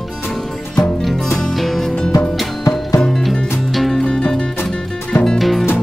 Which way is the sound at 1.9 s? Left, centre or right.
Left.